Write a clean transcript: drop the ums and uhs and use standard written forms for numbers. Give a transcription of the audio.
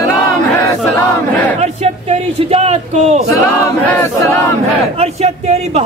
सलाम है, सलाम है। अरशद तेरी शुजाअत को सलाम है, सलाम है। अरशद तेरी।